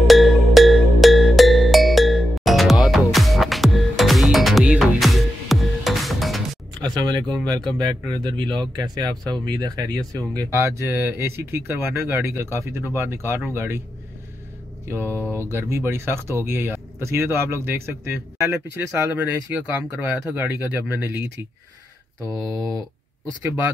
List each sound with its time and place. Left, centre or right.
0.0 s music: centre
6.9 s speech: right
10.5 s speech: right
15.4 s speech: right
19.1 s speech: centre
22.3 s speech: centre
23.4 s speech: right